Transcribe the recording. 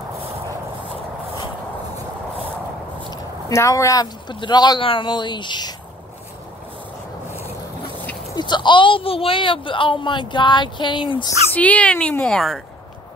Now we're gonna have to put the dog on a leash. It's all the way up. Oh my god, I can't even see it anymore.